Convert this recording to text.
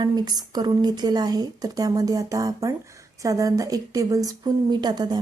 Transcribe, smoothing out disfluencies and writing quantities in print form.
Mix करून घेतलेलं आहे. तर त्यामध्ये आता आपण साधारणतः 1 टेबलस्पून मीठ आता.